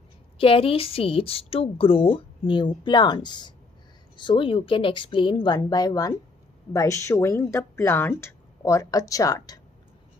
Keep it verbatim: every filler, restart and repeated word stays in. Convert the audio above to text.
Carry seeds to grow new plants. So you can explain one by one by showing the plant or a chart.